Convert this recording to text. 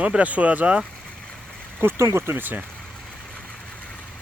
Biraz soyacaq. Qurtdum, qurtdum için.